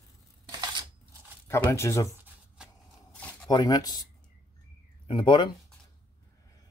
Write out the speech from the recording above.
A couple inches of potting mix in the bottom.